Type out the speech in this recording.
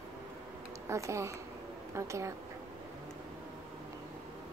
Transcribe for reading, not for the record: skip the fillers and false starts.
Okay, don't get up.